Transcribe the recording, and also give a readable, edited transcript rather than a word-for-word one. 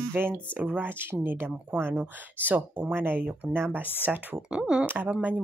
Events, lwaki nedda mukwano? So omwana yoyo ku namba 3, abamanyi.